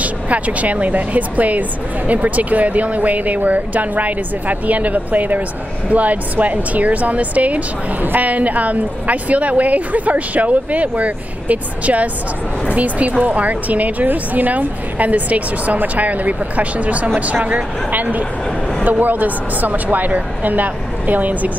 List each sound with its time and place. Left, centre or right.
0.0 s speech: right